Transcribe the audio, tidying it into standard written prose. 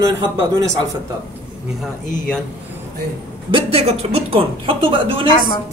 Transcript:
ينحط بقدونس على الفتات نهائيا. بدكم تحطوا بقدونس.